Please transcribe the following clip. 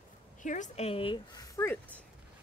Here's a fruit.